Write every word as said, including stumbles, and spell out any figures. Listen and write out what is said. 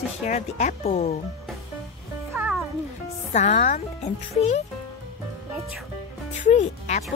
To share the apple. Sun. Sun and tree? Tree. Apple.